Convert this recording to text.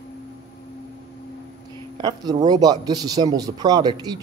After the robot disassembles the product, each